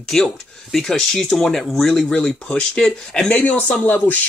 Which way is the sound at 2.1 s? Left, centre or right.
Centre.